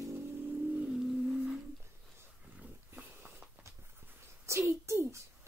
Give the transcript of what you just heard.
Take these.